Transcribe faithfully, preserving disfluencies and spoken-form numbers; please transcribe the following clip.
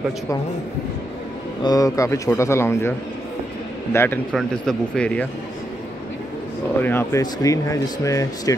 कर चुका हूँ। काफ़ी छोटा सा लाउंज है। That in front is the buffet area और यहाँ पे स्क्रीन है जिसमें स्टेट।